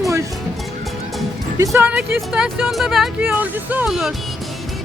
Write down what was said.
Bir sonraki istasyonda belki yolcusu olur.